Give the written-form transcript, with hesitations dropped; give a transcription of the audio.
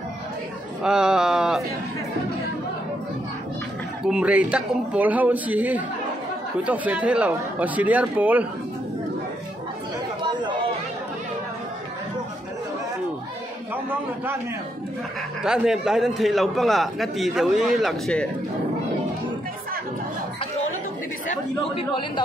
Kum rei tak um pawl ho an si hi. Khuitawk feh thei lo. Aw, senior pawl. Ṭahnem tla hi nan theih lo pangah ka ti deuh i lang seh.